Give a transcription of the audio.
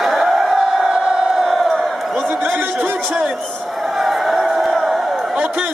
Wo sind die Wer will Keychains? Okay.